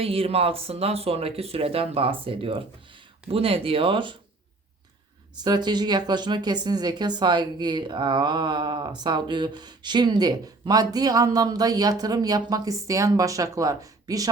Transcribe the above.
26'sından sonraki süreden bahsediyor. Bu ne diyor? Stratejik yaklaşıma kesin zeka, saygı, sağduyu. Şimdi maddi anlamda yatırım yapmak isteyen başaklar bir